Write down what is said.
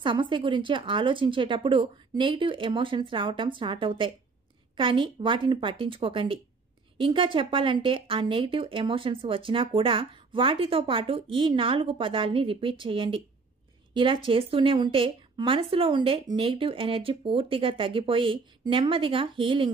సమస్య గురించి ఆలోచించేటప్పుడు negative emotions రావటం స్టార్ట్ అవుతాయి. కానీ వాటిని పట్టించుకోకండి. ఇంకా చెప్పాలంటే ఆ నెగిటివ్ ఎమోషన్స్ వచ్చినా కూడా వాటితో పాటు ఈ 4 పదాల్ని రిపీట్ చేయండి. ఇలా చేస్తూనే ఉంటే మనసులో ఉండే నెగిటివ్ ఎనర్జీ పూర్తిగా తగ్గిపోయి నెమ్మదిగా హీలింగ్.